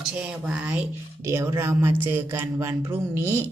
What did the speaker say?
แช่ไว้ เดี๋ยวเรามาเจอกันวันพรุ่งนี้